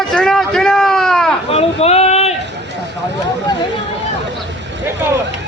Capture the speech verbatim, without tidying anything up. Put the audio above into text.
ચણા ચણા. કાળુભાઈ.